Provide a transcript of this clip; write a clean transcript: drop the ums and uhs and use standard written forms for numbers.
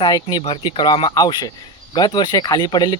સહાયકની ભરતી કરવામાં આવશે. ગત વર્ષે ખાલી પડેલી.